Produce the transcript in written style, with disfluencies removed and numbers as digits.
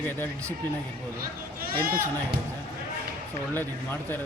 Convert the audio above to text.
Discipline ಆಗಿರ್ಬೋದು, health ಚೆನ್ನಾಗಿರುತ್ತೆ. So ಒಳ್ಳೇದು ಇದು ಮಾಡ್ತಾ ಇರೋದು.